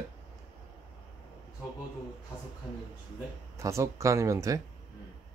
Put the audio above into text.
적어도 다섯 칸은 줄래? 다섯 칸이면 돼? 응.